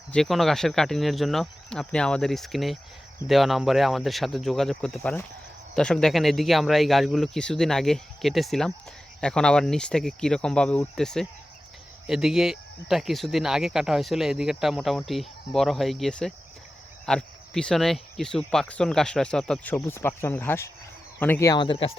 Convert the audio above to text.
যে কোনো ঘাসের কাটিংয়ের জন্য আপনি আমাদের স্ক্রিনে দেওয়া নম্বরে আমাদের সাথে যোগাযোগ করতে পারেন। দর্শক দেখেন, এদিকে আমরা এই ঘাসগুলো কিছুদিন আগে কেটেছিলাম, এখন আবার নিচ থেকে কীরকমভাবে উঠতেছে। এদিকেটা কিছুদিন আগে কাটা হয়েছিল, এদিকেরটা মোটামুটি বড় হয়ে গিয়েছে। আর পিছনে কিছু পাকচন ঘাস রয়েছে, অর্থাৎ সবুজ পাকচন ঘাস। অনেকেই আমাদের কাছ